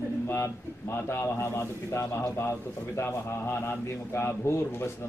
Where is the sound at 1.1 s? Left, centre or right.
Left.